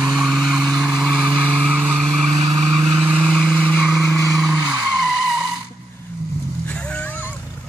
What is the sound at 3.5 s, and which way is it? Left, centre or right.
Vehicle, centre.